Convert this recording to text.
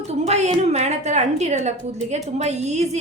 ತುಂಬ ಏನು ಮೇಣ ಥರ ಅಂಟಿರಲ್ಲ ಕೂದಲಿಗೆ, ತುಂಬ ಈಸಿ.